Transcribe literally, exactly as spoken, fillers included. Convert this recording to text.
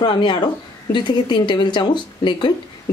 আমি আরও দুই থেকে তিন টেবিল চামচ লিকুইড।